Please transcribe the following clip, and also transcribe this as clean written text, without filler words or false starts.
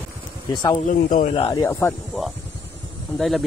Phía sau lưng tôi là địa phận của đây là.